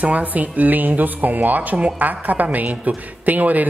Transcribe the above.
São assim, lindos, com um ótimo acabamento. Tem orelha.